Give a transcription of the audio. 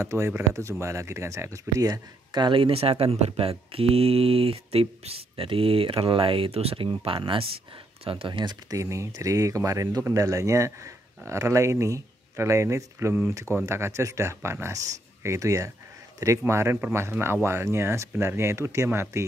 Warahmatullahi wabarakatuh. Jumpa lagi dengan saya Agus Budi ya. Kali ini saya akan berbagi tips. Jadi relay itu sering panas. Contohnya seperti ini. Jadi kemarin itu kendalanya relay ini belum dikontak aja sudah panas, kayak gitu ya. Jadi kemarin permasalahan awalnya sebenarnya itu dia mati.